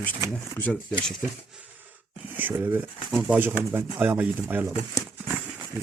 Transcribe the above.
Yine. Güzel gerçekten. Şöyle bir onun bağcıklarını ben ayağıma giydim, ayarladım.